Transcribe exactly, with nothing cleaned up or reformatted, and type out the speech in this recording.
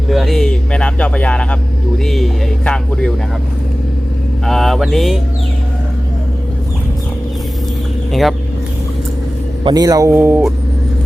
เรือที่แม่น้ำเจ้าพระยานะครับ อยู่ที่ไอ้ข้างกูดวิวนะครับ อ่าวันนี้ นี่ครับ วันนี้เรา